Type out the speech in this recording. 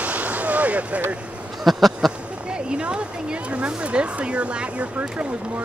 Oh, I got tired. Okay, you know the thing is, remember this? So your first run was more.